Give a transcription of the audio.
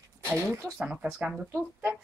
Aiuto, stanno cascando tutte.